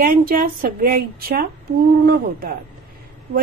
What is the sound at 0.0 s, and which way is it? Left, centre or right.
A woman's voice, right.